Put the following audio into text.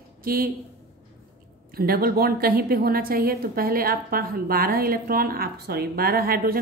कि double bond कहीं पे होना चाहिए, तो पहले आप 12 इलेक्ट्रॉन, आप सॉरी 12 हाइड्रोजन।